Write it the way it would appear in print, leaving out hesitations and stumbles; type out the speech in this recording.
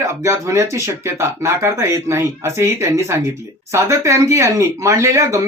अपघात होण्याची शक्यता नाकारता येत नाही, असेही त्यांनी सांगितले. सादत त्यानगी यांनी मांडलेल्या गंभीर